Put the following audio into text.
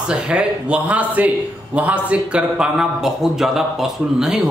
है वहां से कर पाना बहुत ज्यादा पॉसिबल नहीं।